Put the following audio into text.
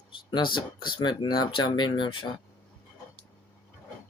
Nasıl kısmet, ne yapacağım bilmiyorum şu an.